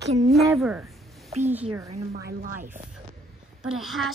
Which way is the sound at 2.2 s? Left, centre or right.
Right.